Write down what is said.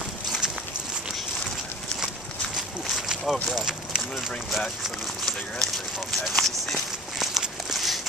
Oh god. I'm gonna bring back some of the cigarettes. They're called Ecstasy.